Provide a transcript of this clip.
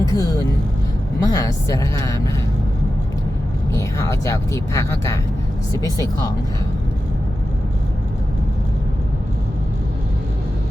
คืน มหาสารคามนะคะ นี่เขาเอาจากที่พักเขากะสิไปซื้อของค่ะ